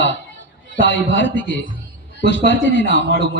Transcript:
ತಾಯಿ ಭಾರತಿಗೆ ಪುಷ್ಪಾರ್ಚನೆಯನ್ನ ಮಾಡುವ.